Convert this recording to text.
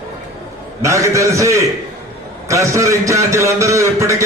నాకు తెలిసి క్లస్టర్ ఇన్ఛార్జీలందరూ ఇప్పటికే.